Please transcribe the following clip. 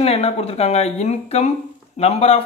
என்ன கொடுத்துருக்காங்க? Income, number of